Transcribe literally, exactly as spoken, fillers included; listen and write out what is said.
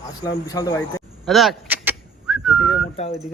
আসলাম বিশাল বাড়িতে। দেখ, এদিকে মোটা, ওইদিকে।